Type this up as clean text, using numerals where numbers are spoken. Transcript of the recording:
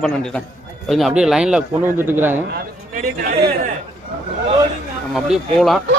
நன்றிண்ணா. கொஞ்சம் அப்படியே லைனில் கொண்டு வந்துட்டு இருக்கிறாங்க. நம்ம அப்படியே போகலாம்.